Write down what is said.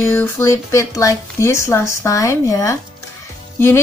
You flip it like this last time, yeah. You need